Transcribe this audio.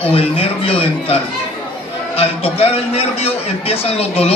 O el nervio dental. Al tocar el nervio empiezan los dolores.